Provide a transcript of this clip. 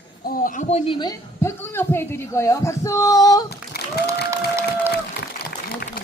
아버님을 백금협회 드리고요. 박수!